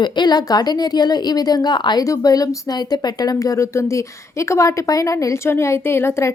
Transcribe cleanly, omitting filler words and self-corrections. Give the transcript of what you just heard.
ఇలా గార్డెన్ ఏరియాలో ఈ విధంగా 5 బెలూన్స్ అయితే పెట్టడం జరుగుతుంది. ఇక వాటిపైన నిల్చొని అయితే ఇలా థ్రెడ్.